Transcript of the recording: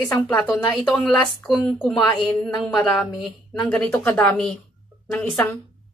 Isang plato na ito ang last kong kumain ng marami, ng ganito kadami, ng isang.